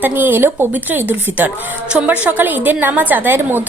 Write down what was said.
নিয়ে এলো পবিত্র ঈদুল ফিতর। সোমবার সকালে ঈদের নামাজ আদায়ের মধ্য